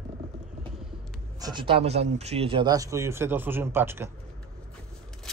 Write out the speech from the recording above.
Przeczytamy, zanim przyjedzie Adaśko i wtedy otworzymy paczkę.